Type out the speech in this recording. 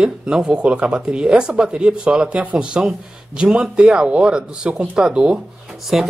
Não vou colocar bateria. Essa bateria, pessoal, ela tem a função de manter a hora do seu computador sempre.